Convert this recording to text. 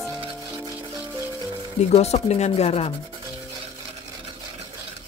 Digosok dengan garam.